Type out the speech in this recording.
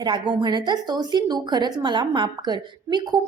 राघव म्हणत असतो, सिंधू खरंच मला माफ कर, मी खूप.